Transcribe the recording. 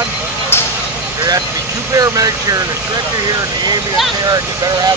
There has to be two paramedics here, the stretcher here, and the ambulance here, and you better have